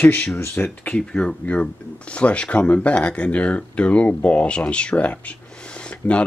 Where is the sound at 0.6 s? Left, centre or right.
Left.